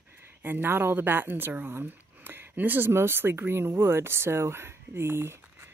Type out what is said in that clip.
and not all the battens are on. And this is mostly green wood, so the